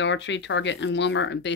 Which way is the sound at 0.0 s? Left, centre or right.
Left.